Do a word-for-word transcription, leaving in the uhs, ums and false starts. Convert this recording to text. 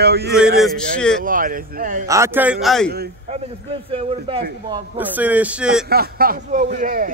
See this shit. I can't, hey. That nigga Spliff said with a basketball court. See this shit. That's what we had.